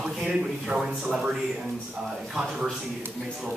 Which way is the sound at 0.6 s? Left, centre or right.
Centre.